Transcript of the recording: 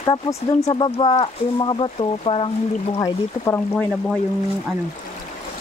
Tapos dun sa baba, yung mga bato parang hindi buhay. Dito parang buhay na buhay yung ano.